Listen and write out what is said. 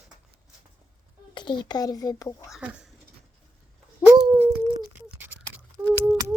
Creeper wybucha.